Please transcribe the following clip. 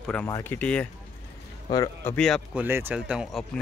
पूरा मार्केट ही है। और अभी आपको ले चलता हूँ अपने।